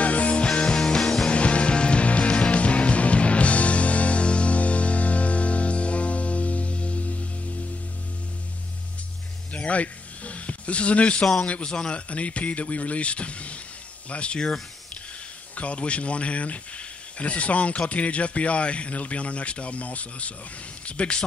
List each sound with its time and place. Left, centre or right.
0.0 s music: left
0.5 s music: left
1.3 s music: left
9.5 s a sound: left
11.6 s a man's voice: left
12.1 s speech: left
15.5 s speech: left